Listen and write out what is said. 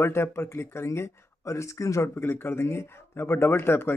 Double tap पर click करेंगे और स्क्रीनशॉट पर क्लिक कर देंगे। तो यहाँ पर डबल टैप।